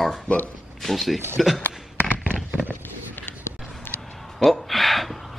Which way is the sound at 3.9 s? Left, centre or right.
Left.